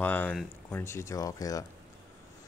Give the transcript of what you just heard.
换控制器就 OK 了。